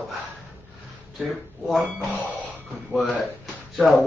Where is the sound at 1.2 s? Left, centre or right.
Centre.